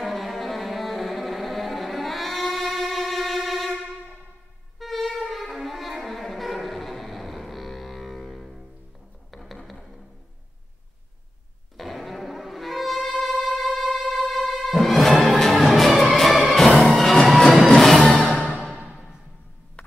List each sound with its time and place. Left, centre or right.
0.0 s music: centre
4.7 s music: centre
9.3 s a sound: centre
9.6 s music: centre
11.7 s music: centre
18.7 s music: right